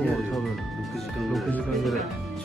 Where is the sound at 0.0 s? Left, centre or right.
Centre.